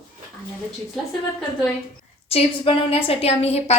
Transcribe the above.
आणि आता चिप्सला सुरुवात करतोय. चिप्स बनवण्यासाठी आम्ही हे 5